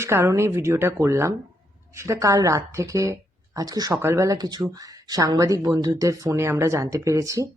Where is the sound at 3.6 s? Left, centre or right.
Right.